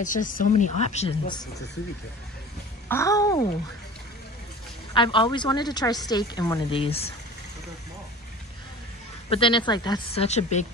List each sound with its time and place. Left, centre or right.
0.0 s speech: left
2.9 s a woman's voice: centre
4.9 s a woman's voice: centre
9.3 s a woman's voice: centre